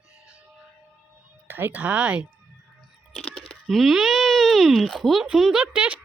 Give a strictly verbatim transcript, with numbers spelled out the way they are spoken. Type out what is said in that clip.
খাই খাই। হুম, খুব সুন্দর টেস্ট।